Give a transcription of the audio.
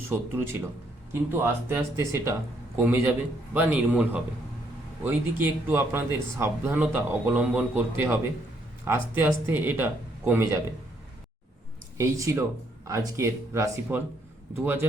শত্রু ছিল, কিন্তু আস্তে আস্তে সেটা কমে যাবে বা নির্মূল হবে। ওইদিকে একটু আপনাদের সাবধানতা অবলম্বন করতে হবে, আস্তে আস্তে এটা কমে যাবে। এই ছিল আজকের রাশিফল। 2000।